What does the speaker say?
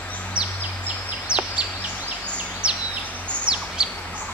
(no speech)